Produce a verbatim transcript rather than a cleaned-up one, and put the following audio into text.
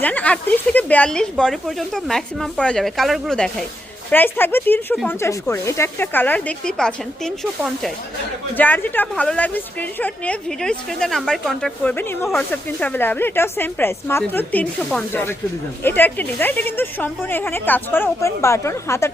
আটত্রিশ থেকে বিয়াল্লিশ বডি পর্যন্ত ম্যাক্সিমাম পরা যাবে। কালারগুলো দেখাই। প্রাইস থাকবে তিনশো পঞ্চাশ করে। এটা একটা কালার দেখতেই পাচ্ছেন, তিনশো পঞ্চাশ। যার যেটা ভালো লাগবে স্ক্রিনশট নিয়ে ভিডিও স্ক্রিনে নাম্বার কন্ট্যাক্ট করবেন। ইমো, হোয়াটসঅ্যাপ কিন্তু অ্যাভেলেবল। এটাও সেম প্রাইস, মাত্র তিনশো পঞ্চাশ। আরেকটা ডিজাইন। এটা একটা ডিজাইন, এটা কিন্তু সম্পূর্ণ এখানে কাজ করা, ওপেন বাটন, হাতার।